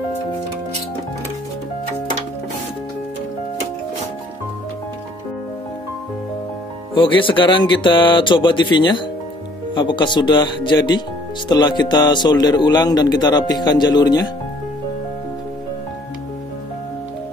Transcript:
Oke, sekarang kita coba TV-nya. Apakah sudah jadi setelah kita solder ulang dan kita rapihkan jalurnya?